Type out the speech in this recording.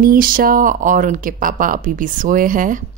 निशा और उनके पापा अभी भी सोए हैं।